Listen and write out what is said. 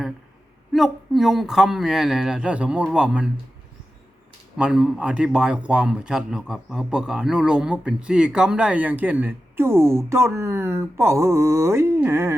นกยูงคำเนี่ยนะ ถ้าสมมติว่ามันอธิบายความบ่ชัดเนาะครับ เปิ้นก็อนุโลมหื้อเป๋นสี่กำได้ อย่างเช่น จู้ต้นป้อเหย